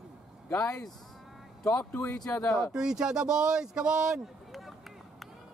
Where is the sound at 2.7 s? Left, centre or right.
Centre.